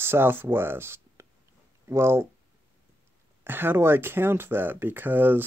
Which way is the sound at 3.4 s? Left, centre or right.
Right.